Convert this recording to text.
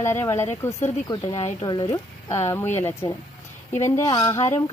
വളരെ വളരെ കുസൃതിക്കുട്ടനായിട്ടുള്ളൊരു മുയലച്ഛന്. ഇവന്റെ ആഹാരം.